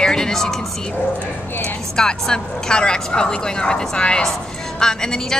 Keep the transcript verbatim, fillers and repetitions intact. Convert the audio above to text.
And as you can see, he's got some cataracts probably going on with his eyes. Um, and then he does.